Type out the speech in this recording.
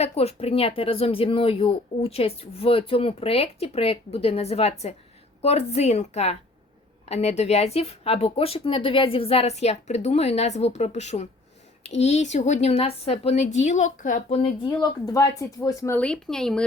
Також прийняти разом зі мною участь в цьому проєкті. Проєкт буде називатися "Корзинка недов'язів" або "Кошик недов'язів". Зараз я придумаю, назву пропишу. І сьогодні у нас понеділок, 28 липня, і ми